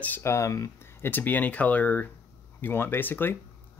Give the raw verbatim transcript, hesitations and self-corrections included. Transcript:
Um, it to be any color you want, basically.